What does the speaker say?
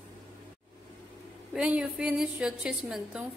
When you finish your treatment, don't